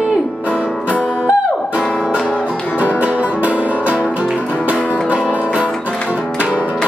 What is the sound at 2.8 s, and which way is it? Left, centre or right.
Music, right.